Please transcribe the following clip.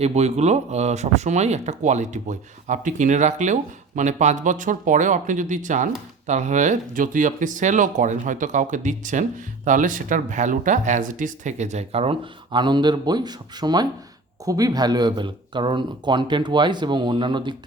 এই বইগুলো সবসময়ই একটা কোয়ালিটি বই। আপনি কিনে রাখলেও মানে 5 বছর পরেও আপনি যদি চান, তাহলে যদি আপনি সেলও করেন, হয়তো কাউকে দিচ্ছেন, তাহলে সেটার ভ্যালুটা as it is থেকে যায়। কারণ আনন্দের বই সবসময় খুবই ভ্যালুয়েবল, কারণ কন্টেন্ট ওয়াইজ এবং অন্যান্য দিক।